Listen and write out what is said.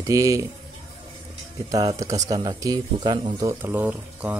Jadi kita tegaskan lagi, bukan untuk telur.